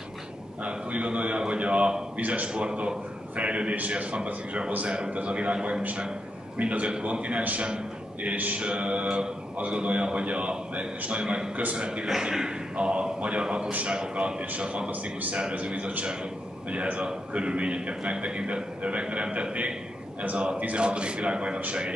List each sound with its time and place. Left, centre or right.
0.6 s a man's voice: right
11.5 s a man's voice: right
12.1 s speech: centre
13.7 s a man's voice: right
13.9 s a man's voice: right